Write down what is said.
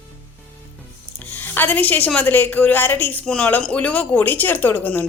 അതിനുശേഷം അതിലേക്ക് ഒരു അര ടീസ്പൂണോളം ഉലുവ കൂടി ചേർത്ത് കൊടുക്കുന്നുണ്ട്.